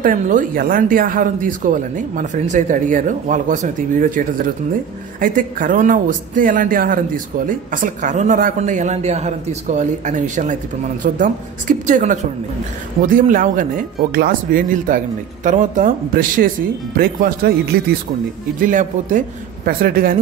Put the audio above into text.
టైంలో ఎలాంటి ఆహారం తీసుకోవాలని మన ఫ్రెండ్స్ అయితే అడిగారు. వాళ్ళ కోసం అయితే ఈ వీడియో చేయడం జరుగుతుంది. అయితే కరోనా వస్తే ఎలాంటి ఆహారం తీసుకోవాలి, అసలు కరోనా రాకుండా ఎలాంటి ఆహారం తీసుకోవాలి అనే విషయాలను అయితే ఇప్పుడు మనం చూద్దాం. స్కిప్ చేయకుండా చూడండి. ఉదయం లేవగానే ఒక గ్లాస్ వేడి నీళ్ళు తాగండి. తర్వాత బ్రష్ చేసి బ్రేక్ఫాస్ట్ ఇడ్లీ తీసుకోండి. ఇడ్లీ లేకపోతే పెసరట్టు కానీ.